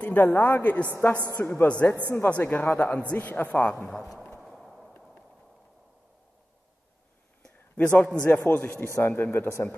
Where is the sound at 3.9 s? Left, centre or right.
Centre.